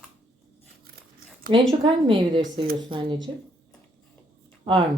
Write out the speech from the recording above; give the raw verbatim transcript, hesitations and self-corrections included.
En çok hangi meyveleri seviyorsun anneciğim? Armut.